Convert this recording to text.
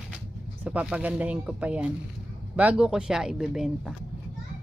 So, papagandahin ko pa yan bago ko siya ibebenta.